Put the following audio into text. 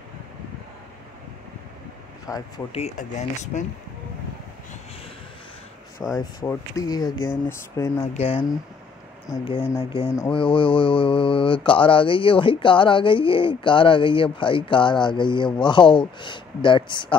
540 again spin, 540 again spin, again again again. ओए ओए ओए ओए ओए, कार आ गई है भाई, कार आ गई है, कार आ गई है भाई, कार आ गई है। वाह, that's